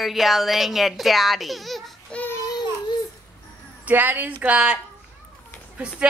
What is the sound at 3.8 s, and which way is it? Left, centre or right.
Speech, right.